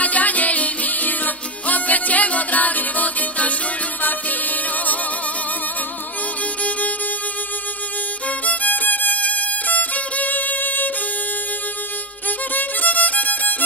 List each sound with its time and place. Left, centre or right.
0.0 s music: left
8.5 s violin: left
12.5 s violin: left